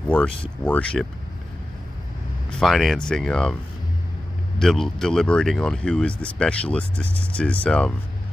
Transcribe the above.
Worship, financing of, deliberating on who is the specialist of.